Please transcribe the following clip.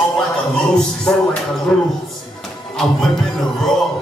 Like a Lucy, Smoke like a Lucy. I'm whipping the raw.